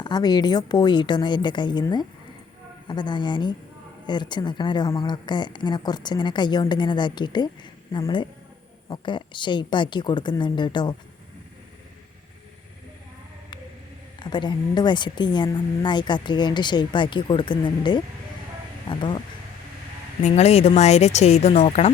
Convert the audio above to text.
ആ വീഡിയോ പോയി കേട്ടോ എന്റെ കയ്യിൽ നിന്ന്. അപ്പോൾ അതാ ഞാൻ എറിച്ച് നിൽക്കണ രോമങ്ങളൊക്കെ ഇങ്ങനെ കുറച്ചിങ്ങനെ കൈ കൊണ്ട് ഇങ്ങനെ ഇതാക്കിയിട്ട് നമ്മൾ ഒക്കെ ഷേപ്പാക്കി കൊടുക്കുന്നുണ്ട് കേട്ടോ. അപ്പോൾ രണ്ട് വശത്ത് ഞാൻ നന്നായി കത്രിക കൊണ്ട് ഷേപ്പാക്കി കൊടുക്കുന്നുണ്ട്. അപ്പോൾ നിങ്ങൾ ഇതുമാതിരി ചെയ്ത് നോക്കണം.